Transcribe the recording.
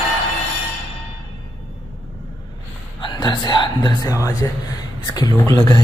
अंदर से आवाज है, इसके लोग लगा है।